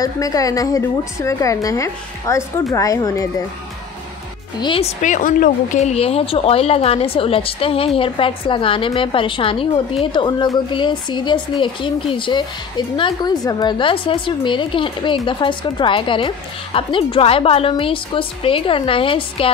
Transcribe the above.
में करना है, रूट्स में करना है और इसको ड्राई होने दें। ये स्प्रे उन लोगों के लिए है जो ऑयल लगाने से उलझते हैं, हेयर पैक्स लगाने में परेशानी होती है, तो उन लोगों के लिए सीरियसली यकीन कीजिए इतना कोई ज़बरदस्त है। सिर्फ मेरे कहने पे एक दफ़ा इसको ट्राई करें। अपने ड्राई बालों में इसको स्प्रे करना है।